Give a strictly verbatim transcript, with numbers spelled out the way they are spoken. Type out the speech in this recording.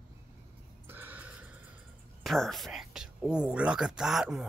Perfect. Oh, look at that one.